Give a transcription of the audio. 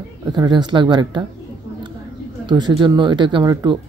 এখানে রেঞ্জ লাগবে আরেকটা, তো সেজন্য এটাকে আমরা একটু